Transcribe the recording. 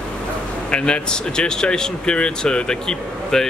And that's a gestation period, so they